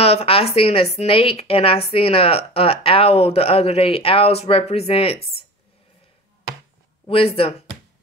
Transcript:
I seen a snake and I seen a owl the other day. Owls represents wisdom.